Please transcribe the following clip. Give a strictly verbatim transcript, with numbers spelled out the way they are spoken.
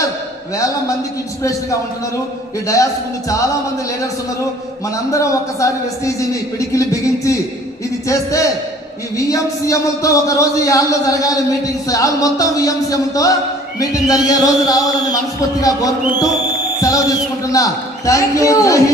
వేల మందికి ఇన్స్పిరేషన్ గా ఉంటున్నారు. ఈ డయాస్ ముందు చాలా మంది లీడర్స్ ఉన్నారు. మనందరం ఒక్కసారి వెస్టీజీని పిడికిలి బిగించి ఇది చేస్తే, ఈ విఎంసీఎంలతో ఒక రోజు ఈ హాల్లో జరగాలి మీటింగ్స్. హాల్ మొత్తం విఎంసీఎంతో మీటింగ్ జరిగే రోజు రావాలని మనస్ఫూర్తిగా కోరుకుంటూ సెలవు తీసుకుంటున్నా. Thank you. జై హింద్.